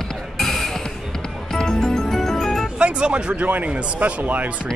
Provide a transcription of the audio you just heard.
Thanks so much for joining this special live stream.